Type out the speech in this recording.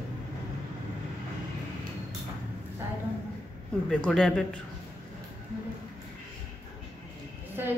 I don't know. Beko Diabet. Sir.